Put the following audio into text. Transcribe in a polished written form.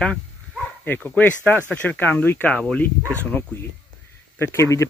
Ecco, questa sta cercando i cavoli che sono qui, perché vi